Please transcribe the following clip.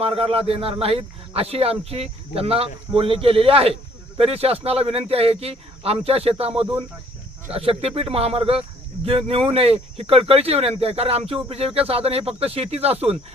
मार्गाला देणार नाहीत, अशी आमची त्यांना बोलणी केलेली आहे. तरी शासनाला विनंती आहे की आमच्या शेतामधून शक्तिपीठ महामार्ग नेऊ नये ही कळकळीची विनंती आहे, कारण आमची उपजीविका साधन हे फक्त शेतीच असून.